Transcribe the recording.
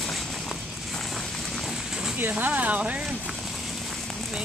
You get high out here.